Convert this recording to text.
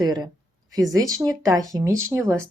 Фізичні та хімічні властивості.